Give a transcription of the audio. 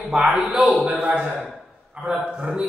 બારી લો દરવાજાની, આપણા ઘરની.